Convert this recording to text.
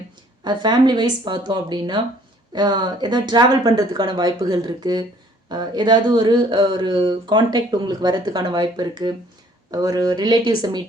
Family wise பார்த்தோம் அப்படின்னா ஏதாவது ட்ராவல் பண்ணுறதுக்கான வாய்ப்புகள் இருக்குது. ஏதாவது ஒரு கான்டாக்ட் உங்களுக்கு வரதுக்கான வாய்ப்பு இருக்குது. ஒரு ரிலேட்டிவ்ஸை மீட்.